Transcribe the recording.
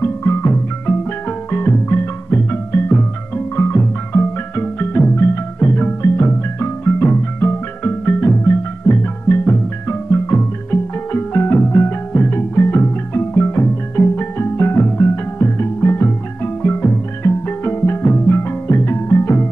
(no speech)